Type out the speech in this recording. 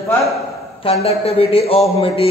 For conductivity of material.